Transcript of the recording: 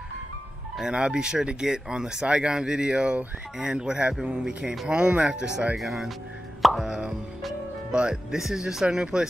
And I'll be sure to get on the Saigon video and what happened when we came home after Saigon. But this is just our new place.